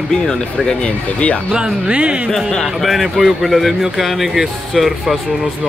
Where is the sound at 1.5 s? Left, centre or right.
Right.